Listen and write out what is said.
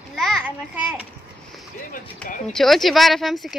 لا أنا خايف. انت قلتي بعرف امسك.